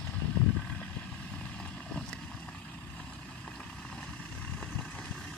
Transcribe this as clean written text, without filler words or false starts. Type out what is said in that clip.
(no speech)